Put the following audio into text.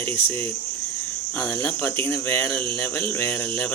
Sarees அதெல்லாம் பார்த்திங்கன்னா வேறு லெவல், வேறு லெவல்.